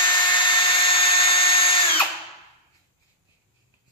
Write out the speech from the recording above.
(no speech)